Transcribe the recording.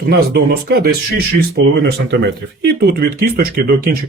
У нас до носка десь 6-6,5 см. І тут від кісточки до кінчика.